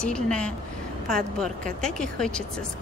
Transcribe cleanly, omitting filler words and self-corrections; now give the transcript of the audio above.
Стильная подборка. Так и хочется.